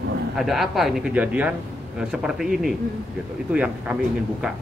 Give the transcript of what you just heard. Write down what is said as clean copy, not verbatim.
Ada apa ini kejadian seperti ini? Gitu. Itu yang kami ingin buka.